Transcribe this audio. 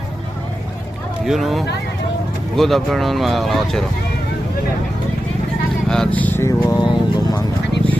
You know. Good afternoon, mga kalakotsero. At Seawall Dumangas.